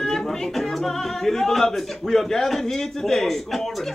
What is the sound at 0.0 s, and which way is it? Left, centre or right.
Speech, centre.